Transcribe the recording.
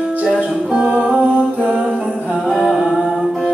假装过得很好。